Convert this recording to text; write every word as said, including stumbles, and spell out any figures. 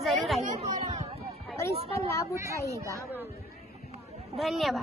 जरूर आइएगा और इसका लाभ उठाइएगा। धन्यवाद।